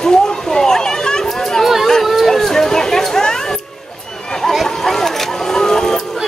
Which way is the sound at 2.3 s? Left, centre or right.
Centre.